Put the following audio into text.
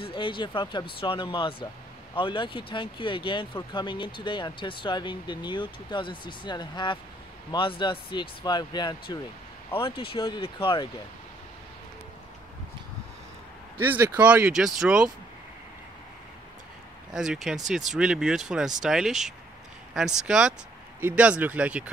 This is AJ from Capistrano Mazda. I would like to thank you again for coming in today and test driving the new 2016 and a half Mazda CX-5 Grand Touring. I want to show you the car again. This is the car you just drove. As you can see, it's really beautiful and stylish. And Scott, it does look like a